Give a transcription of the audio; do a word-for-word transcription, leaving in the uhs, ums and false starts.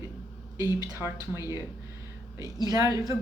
eğip tartmayı, ilerle ve.